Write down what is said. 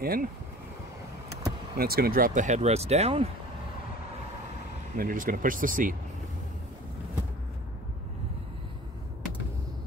In. And it's going to drop the headrest down. And then you're just going to push the seat.